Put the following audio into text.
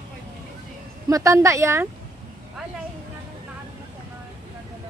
Matanda yan? Ah, nahinga na ano na siya, nagalaw.